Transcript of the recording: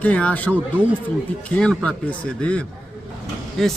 Quem acha o Dolphin pequeno para PCD, esse